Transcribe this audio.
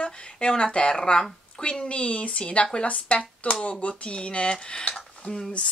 e una terra, quindi sì, dà quell'aspetto gotine.